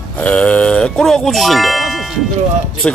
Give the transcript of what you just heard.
これはご自身で。それは。追